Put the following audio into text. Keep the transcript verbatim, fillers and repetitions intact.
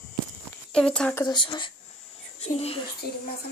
Evet arkadaşlar. Şimdi göstereyim ben sana.